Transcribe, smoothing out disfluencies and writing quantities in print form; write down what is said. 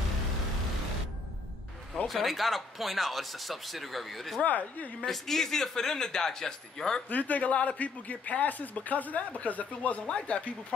Okay. So they got to point out, oh, it's a subsidiary or this. Right. Yeah, you make It's easier for them to digest it. You heard? Do you think a lot of people get passes because of that? Because if it wasn't like that, people